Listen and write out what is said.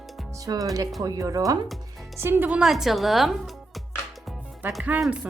Şöyle koyuyorum. Şimdi bunu açalım. Bakar mısınız?